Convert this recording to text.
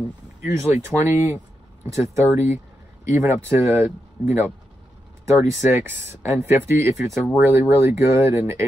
Usually 20 to 30, even up to, you know, 36 and 50 if it's a really, really good and